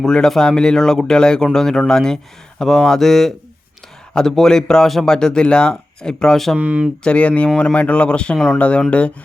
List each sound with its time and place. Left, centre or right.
0.0 s speech: centre
6.6 s speech: right
7.0 s speech: left